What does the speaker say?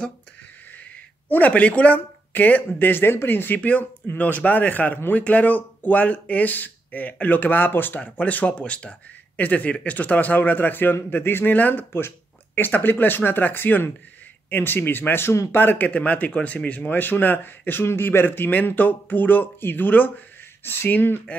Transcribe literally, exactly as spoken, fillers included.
Una película que desde el principio nos va a dejar muy claro cuál es eh, lo que va a apostar, cuál es su apuesta. Es decir, esto está basado en una atracción de Disneyland, pues esta película es una atracción en sí misma, es un parque temático en sí mismo, es una, es un divertimento puro y duro sin...